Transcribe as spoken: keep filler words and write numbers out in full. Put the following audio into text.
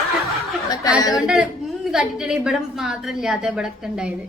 അതുകൊണ്ടാണ് ഉം കണ്ടിട്ടുള്ള ഇവിടെ മാത്രമില്ലാത്ത ഇവിടെ ഒക്കെ ഉണ്ടായത്.